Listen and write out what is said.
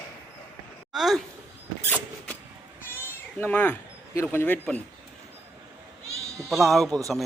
என்னம்மா இரு, கொஞ்சம் வெயிட் பண்ணு. இப்போ தான் ஆக போகுது சமையல்.